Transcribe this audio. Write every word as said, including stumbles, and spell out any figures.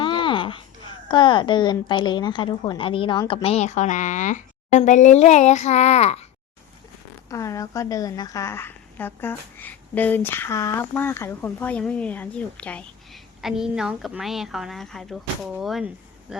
ก็เดินไปเลยนะคะ ทุกคน อันนี้น้องกับแม่เขานะ เดินไปเรื่อยๆเลยค่ะ อ่าแล้วก็เดินนะคะ แล้วก็เดินช้ามากค่ะทุกคนพ่อยังไม่มีร้านที่ถูกใจ อันนี้น้องกับแม่เขานะคะ ทุกคน